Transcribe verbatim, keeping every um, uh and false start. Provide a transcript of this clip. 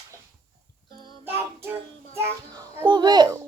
어, 왜?